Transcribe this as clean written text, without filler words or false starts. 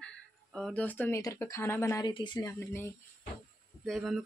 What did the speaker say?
और दोस्तों मैं इधर पे खाना बना रही थी इसलिए हमने नहीं गए मम्मी।